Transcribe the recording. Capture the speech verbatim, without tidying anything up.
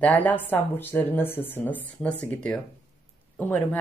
Değerli Aslan Burçları, nasılsınız? Nasıl gidiyor? Umarım